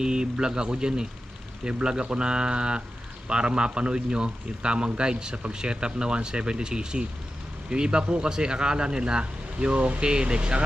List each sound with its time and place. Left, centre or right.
0.0 s speech: right